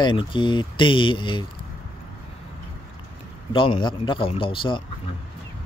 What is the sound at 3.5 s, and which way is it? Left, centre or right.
Speech, left.